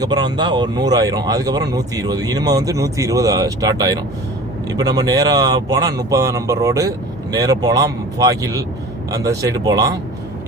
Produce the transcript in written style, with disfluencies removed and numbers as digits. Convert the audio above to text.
அதுக்கப்புறம் வந்தால் ஒரு 100 ஆயிரும். அதுக்கப்புறம் 120. இனிமேல் வந்து 120 ஸ்டார்ட் ஆயிரும். இப்போ நம்ம நேராக போனால் 30ஆம் நம்பர் ரோடு நேராக போகலாம். ஃபாகில் அந்த சைடு போகலாம்.